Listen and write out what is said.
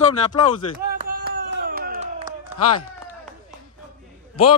Domne, aplauze! Hai! Bă,